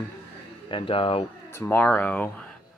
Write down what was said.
And tomorrow,